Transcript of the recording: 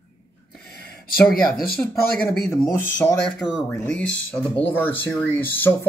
So yeah, this is probably going to be the most sought after release of the Boulevard series so